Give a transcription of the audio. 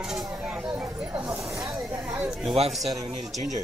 Your wife said you need ginger.